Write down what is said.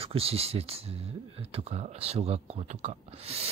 福祉施設とか小学校とか。